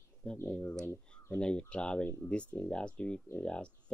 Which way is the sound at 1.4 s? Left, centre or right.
Centre.